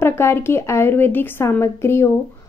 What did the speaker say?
प्रकार की आयुर्वेदिक सामग्रियों।